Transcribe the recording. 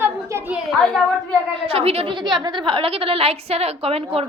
So ভিডিওটি যদি আপনাদের ভালো লাগে তাহলে like, share, comment করবেন।